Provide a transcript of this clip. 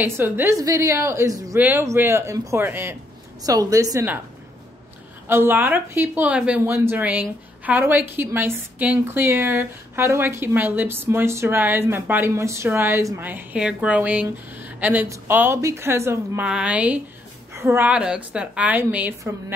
So this video is real, real important. So listen up. A lot of people have been wondering, how do I keep my skin clear? How do I keep my lips moisturized, my body moisturized, my hair growing? And it's all because of my products that I made from